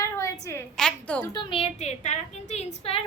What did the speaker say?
হয়েছে একদম দুটো মেয়েতে, তারা কিন্তু ইন্সপায়ার।